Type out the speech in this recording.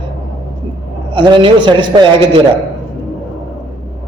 ಅಂದರೆ ನೀವು ಸ್ಯಾಟಿಸ್ಫೈ ಆಗಿದ್ದೀರಾ?